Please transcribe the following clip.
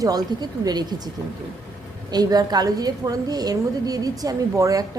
জল থেকে তুলে রেখেছি কিন্তু। এইবার কালো জিরে ফোড়ন দিয়ে এর মধ্যে দিয়ে দিচ্ছি আমি বড় একটা